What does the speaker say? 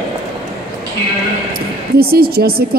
This is Jessica.